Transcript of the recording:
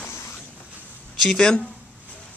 Chief in.